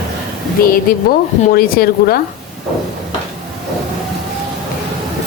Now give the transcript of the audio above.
দিয়ে দিব মরিচের গুঁড়া।